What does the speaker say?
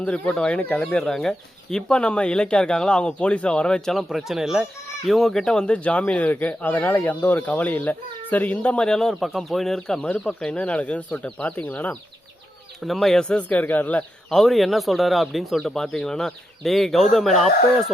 வந்து ரிப்போர்ட்டை வாங்கின்னு கிளம்பிடுறாங்க. இப்போ நம்ம இலக்கியா இருக்காங்களா, அவங்க போலீஸை வர வச்சாலும் பிரச்சனை இல்லை, இவங்க கிட்ட வந்து ஜாமீன் இருக்குது, அதனால் எந்த ஒரு கவலையும் இல்லை. சரி, இந்த மாதிரியெல்லாம் ஒரு பக்கம் போயின்னு இருக்க, மறுபக்கம் என்ன நடக்குதுன்னு சொல்லிட்டு பார்த்தீங்கன்னா நம்ம எஸ்எஸ்கே இருக்கார்ல, அவரு என்ன சொல்றாரு அப்படின்னு சொல்லிட்டு பார்த்தீங்கன்னா, டேய் கௌதம் மேனன் அப்பயே.